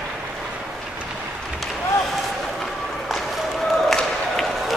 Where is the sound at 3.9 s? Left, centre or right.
Centre.